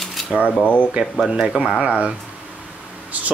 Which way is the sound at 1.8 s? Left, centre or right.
Right.